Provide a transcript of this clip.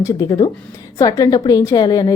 దిగదు. So అట్లాంటప్పుడు ఏం చేయాలి అనేది.